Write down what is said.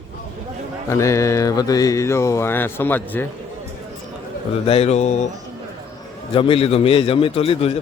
અને બધું જો અહીંયા સમાજ છે, બધો દાયરો જમી લીધો. મેં જમી તો લીધું છે.